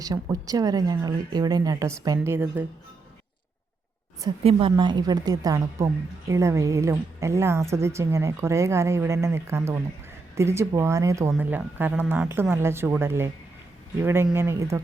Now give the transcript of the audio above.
ശേഷം ഉച്ച വരെ ഞങ്ങൾ ഇവിടെ തന്നെ കേട്ടോ സ്പെൻഡ് ചെയ്തത്. സത്യം പറഞ്ഞാൽ ഇവിടുത്തെ തണുപ്പും ഇളവെയിലും എല്ലാം ആസ്വദിച്ചിങ്ങനെ കുറേ കാലം ഇവിടെ തന്നെ നിൽക്കാൻ തോന്നും. തിരിച്ചു പോകാനേ തോന്നില്ല. കാരണം നാട്ടിൽ നല്ല ചൂടല്ലേ, ഇവിടെ ഇങ്ങനെ ഇതൊക്കെ.